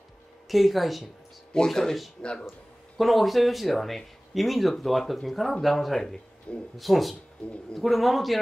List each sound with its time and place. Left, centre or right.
0.5 s speech: centre
1.5 s speech: centre
6.5 s speech: left
6.8 s speech: centre